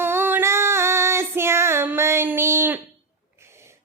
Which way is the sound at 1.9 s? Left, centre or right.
Right.